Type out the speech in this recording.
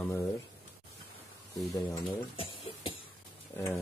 Yanır. Burada yanır.